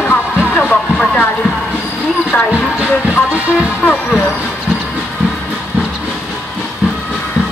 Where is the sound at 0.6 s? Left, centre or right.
Centre.